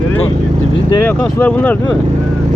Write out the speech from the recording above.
Bizim dereye akan sular bunlar değil mi?